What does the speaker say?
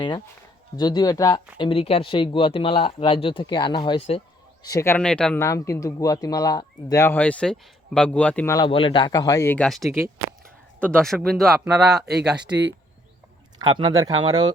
না। যদিও এটা আমেরিকার সেই গুয়াতেমালা রাজ্য থেকে আনা হয়েছে, সে কারণে এটার নাম কিন্তু গুয়াতেমালা দেওয়া হয়েছে বা গুয়াতেমালা বলে ডাকা হয় এই গাছটিকে। তো দর্শকবিন্দু, আপনারা এই গাছটি আপনাদের খামারেও